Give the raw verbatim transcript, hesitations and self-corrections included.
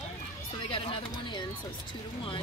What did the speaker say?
So they got another one in, so it's two to one.